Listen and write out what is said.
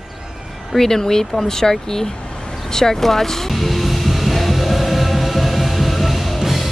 Read and weep on the Shark Watch.